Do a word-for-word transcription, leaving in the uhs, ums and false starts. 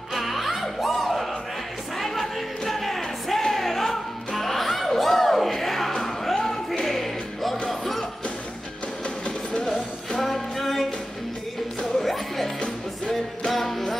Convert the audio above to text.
あー最後はみんなでせーの。あーいや、 It's a hot night, leaving so restless, was sweating by.